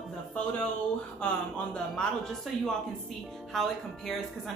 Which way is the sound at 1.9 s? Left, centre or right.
Centre.